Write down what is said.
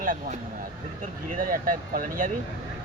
লাগবে আমার মনে হয়। যদি তোর ঘিরে দাঁড়িয়ে একটা কল্যাণী যাবি।